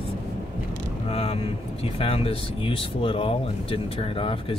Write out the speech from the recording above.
If you found this useful at all and didn't turn it off because